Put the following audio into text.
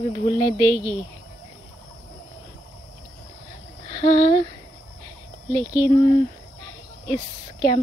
भूलने देगी। हाँ, लेकिन इस कैंप।